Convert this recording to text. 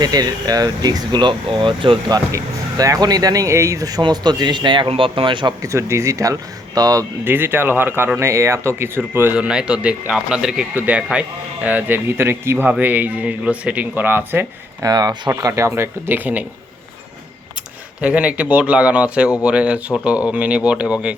ক্যাসেটের ডিস্কগুলো চলতো আর কি। তো এখন ইদানিং এই সমস্ত জিনিস নেই, এখন বর্তমানে সব কিছু ডিজিটাল। তো ডিজিটাল হওয়ার কারণে এত কিছুর প্রয়োজন নাই। তো আপনাদেরকে একটু দেখাই যে ভিতরে কিভাবে এই জিনিসগুলো সেটিং করা আছে, শর্টকাটে আমরা একটু দেখে নেই। তো এখানে একটি বোর্ড লাগানো আছে, উপরে ছোট মিনি বোর্ড এবং।